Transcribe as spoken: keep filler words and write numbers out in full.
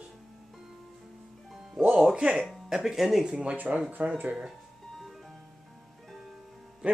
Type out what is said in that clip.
Whoa, okay. Epic ending thing like Chrono Trigger.